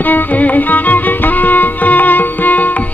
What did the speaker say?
(no speech)